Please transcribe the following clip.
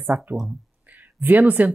Saturno. Vênus.